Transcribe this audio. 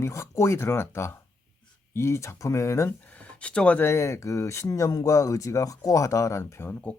확고히 드러났다. 이 작품에는 시적 화자의 그 신념과 의지가 확고하다라는 표현 꼭.